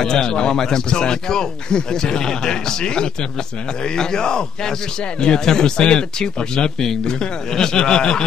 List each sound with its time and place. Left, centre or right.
0.0 s speech: centre